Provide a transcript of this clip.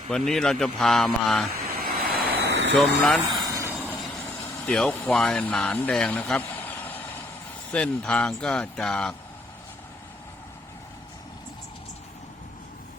วันนี้เราจะพามา ชมร้าน เตี๋ยวควายหนานแดงนะครับ เส้นทางก็จาก